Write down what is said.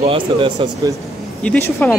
Gosta dessas coisas. E deixa eu falar